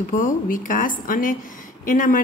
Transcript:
ઉદ્ભવ, વિકાસ અને એના માટે.